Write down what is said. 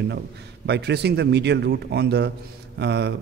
Nerve. By tracing the medial root on the